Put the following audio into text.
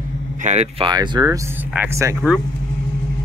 Padded visors, accent group.